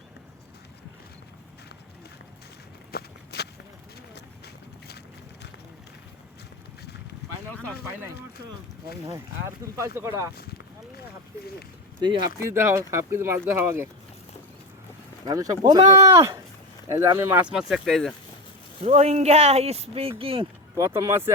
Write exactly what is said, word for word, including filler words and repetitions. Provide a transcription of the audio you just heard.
পাই না স্যার, পাই নাই। আর তুমি পাইছো কটা? তুই হাফ কেজি দেখাও, হাফ কেজি মাছ দেখাও আগে। আমি সব ওমা, এই যে আমি মাছ মারছি একটা, এই যে রোহিঙ্গা স্পিকিং। প্রথম মাছ।